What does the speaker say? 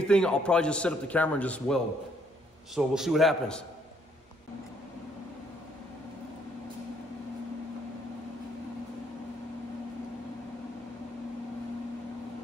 I'll probably just set up the camera and just weld. So we'll see what happens.